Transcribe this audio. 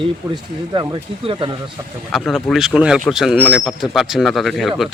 এই পরিস্থিতিতে আমরা কি করে তারা ছাড়তে পারি? আপনারা পুলিশ কোনো হেল্প করছেন, মানে পারছেন না তাদেরকে হেল্প করতে?